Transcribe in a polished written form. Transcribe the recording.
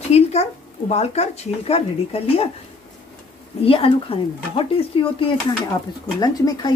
छील कर, उबाल कर, छील कर रेडी कर लिया। ये आलू खाने में बहुत टेस्टी होती है, चाहे आप इसको लंच में खाइए।